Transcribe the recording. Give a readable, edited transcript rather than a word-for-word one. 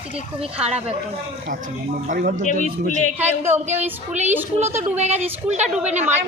পরিস্থিতি খুবই খারাপ এখন। আচ্ছা, বাড়ি ঘর একদম কেউ স্কুলও তো ডুবে গেছে, স্কুলটা ডুবে নে মাঠ।